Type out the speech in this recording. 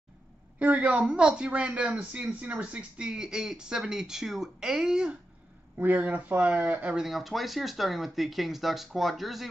Here we go, multi-random CNC number 6872A. We are going to fire everything off twice here, starting with the Kings Ducks quad jersey.